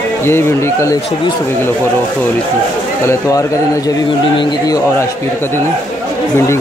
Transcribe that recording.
यही भिंडी कल 120 रुपये किलो फरोख्त हो रही थी। कल इतवार का दिन है जब भी भिंडी महंगी थी और आज पीर का दिन है, भिंडी।